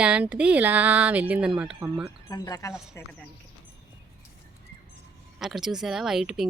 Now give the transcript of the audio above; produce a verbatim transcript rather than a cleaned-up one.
ఇలాంటిది ఇలా వెళ్ళిందనమాట కొమ్మ. రెండు రకాలు వస్తాయి కదా దానికి. అక్కడ చూసారా, వైట్ పింక్.